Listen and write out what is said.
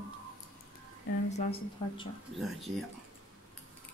En dan is laatst het hartje. Het hartje, ja.